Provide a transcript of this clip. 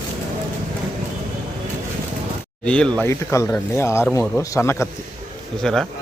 ఇది light colour అండి, ఆర్మూరు సన్నకత్తి చూసారా.